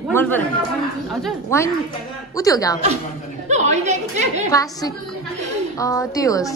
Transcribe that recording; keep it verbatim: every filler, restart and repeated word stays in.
मन पऱ्यो। हजुर। वाइन उ त्यो क्या क्लासिक, त्यो होस्।